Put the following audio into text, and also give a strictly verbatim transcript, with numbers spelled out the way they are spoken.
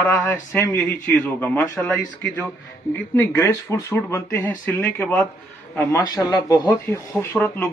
रहा है, सेम यही चीज होगा माशाल्लाह। इसकी जो इतनी ग्रेसफुल सूट बनते हैं सिलने के बाद माशाल्लाह बहुत ही खूबसूरत लुक।